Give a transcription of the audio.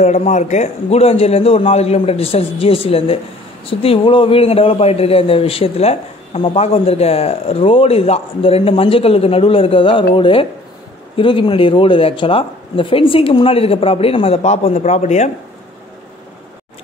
இடமா இருக்குது. கூடுவாஞ்சேரியிலேருந்து ஒரு 4 கிலோமீட்டர் டிஸ்டன்ஸ் ஜிஎஸ்டிலேருந்து சுற்றி இவ்வளோ வீடுங்க டெவலப் ஆகிட்டு இருக்க இந்த விஷயத்தில் நம்ம பார்க்க வந்திருக்க ரோடு இதுதான். இந்த ரெண்டு மஞ்சக்கல்லுக்கு நடுவில் இருக்கிறது தான் ரோடு. 23 அடி ரோடு இது. ஆக்சுவலாக இந்த ஃபென்சிங்க்கு முன்னாடி இருக்க ப்ராப்பர்ட்டி நம்ம அதை பார்ப்போம். இந்த ப்ராப்பர்ட்டியை.